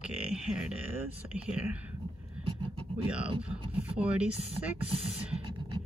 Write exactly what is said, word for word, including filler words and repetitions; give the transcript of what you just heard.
Okay, here it is, right here. We have forty-six.